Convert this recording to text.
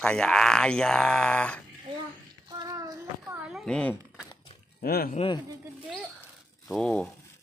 Kayak ayah. Nih. Gede-gede. Tuh.